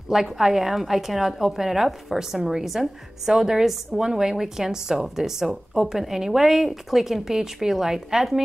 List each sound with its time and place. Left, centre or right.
0.1 s a woman's voice: centre